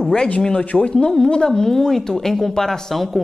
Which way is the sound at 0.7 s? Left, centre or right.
Centre.